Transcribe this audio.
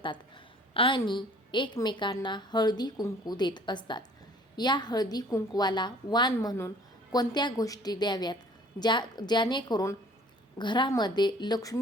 आणि एकमेकांना हळदी कुंकू देत असतात. या हळदी कुंकवाला वाण म्हणून कोणत्या गोष्टी द्याव्यात जेणेकरून घरामध्ये लक्ष्मी.